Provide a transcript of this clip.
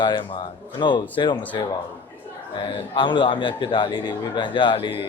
ထဲမှာကျွန်တော်ဆဲတော့မဆဲပါဘူး။အဲအားမလို့အားမရဖြစ်တာလေးတွေဝေဖန်ကြတာလေးတွေ။